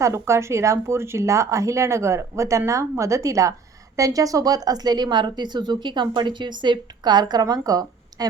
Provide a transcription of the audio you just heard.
तालुका श्रीरामपूर, जिल्हा अहिल्यानगर व त्यांना मदतीला त्यांच्यासोबत असलेली मारुती सुझुकी कंपनीची स्विफ्ट कार क्रमांक.